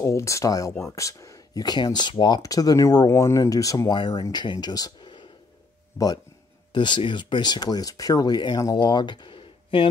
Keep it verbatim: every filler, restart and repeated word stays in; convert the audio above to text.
Old style works. You can swap to the newer one and do some wiring changes, but this is basically, it's purely analog. And